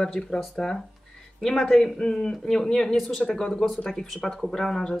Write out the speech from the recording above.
Bardziej proste. Nie ma tej, nie słyszę tego odgłosu tak jak w przypadku Brauna, że